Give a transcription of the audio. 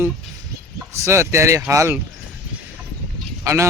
છે અત્યારે હાલ. અને.